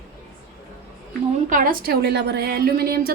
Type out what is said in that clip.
म्हणून काढाच ठेवलेला बरं आहे. ॲल्युमिनियमचा.